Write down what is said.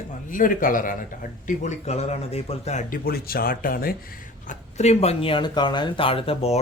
നല്ലൊരു കളറാണ് കേട്ടോ, അടിപൊളി കളറാണ്. അതേപോലെ തന്നെ അടിപൊളി ചാർട്ടാണ്. അത്രയും ഭംഗിയാണ് കാണാൻ. താഴത്തെ.